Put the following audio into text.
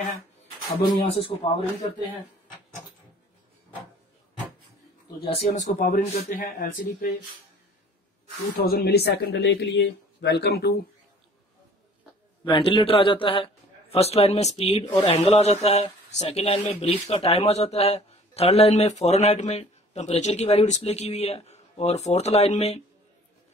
अब हम यहाँ से इसको पावर इन करते हैं। तो जैसे हम इसको पावर इन करते हैं, LCD पे 2000 मिली सेकंड डिले के लिए welcome to ventilator आ जाता है। फर्स्ट लाइन में स्पीड और एंगल आ जाता है, सेकंड लाइन में ब्रीथ का टाइम आ जाता है, थर्ड लाइन में फ़ारेनहाइट में टेम्परेचर की वैल्यू डिस्प्ले की हुई है और फोर्थ लाइन में।